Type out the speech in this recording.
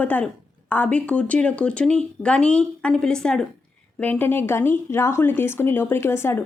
పోతారు. అభి కుర్చీలో కూర్చుని గని అని పిలుస్తాడు. వెంటనే గని రాహుల్ని తీసుకుని లోపలికి వస్తాడు.